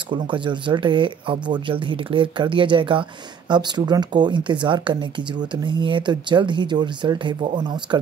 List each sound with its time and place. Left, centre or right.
0.1 s speech: right